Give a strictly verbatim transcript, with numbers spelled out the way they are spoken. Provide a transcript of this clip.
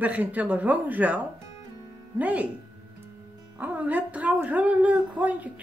Ben geen telefooncel. Nee. Oh, u hebt trouwens wel een leuk hondje.